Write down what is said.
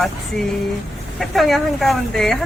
마치 태평양 한가운데.